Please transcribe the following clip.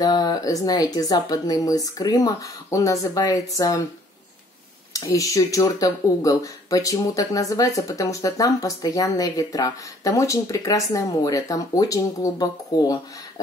Знаете, западный мыс Крыма, он называется еще чертов угол. Почему так называется? Потому что там постоянные ветра. Там очень прекрасное море, там очень глубоко.